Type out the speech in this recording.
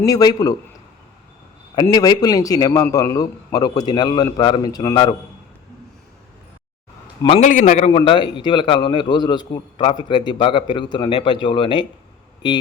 అన్ని వైపుల నుంచి నిర్మాణ పనులు మరో కొద్ది నెలల్లోనే ప్రారంభించనున్నారు. మంగళగిరి నగరం గుండా ఇటీవల కాలంలోనే రోజు రోజుకు ట్రాఫిక్ రద్దీ బాగా పెరుగుతున్న నేపథ్యంలోనే ఈ